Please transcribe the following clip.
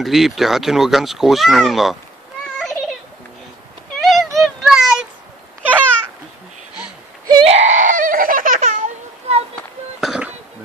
Lieb, der hatte nur ganz großen Hunger.